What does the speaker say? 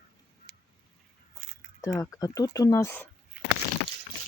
Так, а тут у нас.